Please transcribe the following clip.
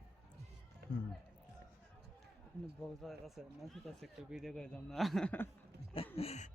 ওখানে বক্স আছে, না, সেটা একটা ভিডিও করে দাম না।